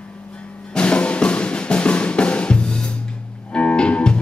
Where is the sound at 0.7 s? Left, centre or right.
Left.